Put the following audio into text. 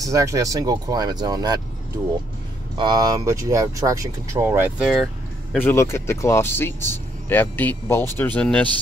This is actually a single climate zone, not dual. But you have traction control right there. Here's a look at the cloth seats. They have deep bolsters in this.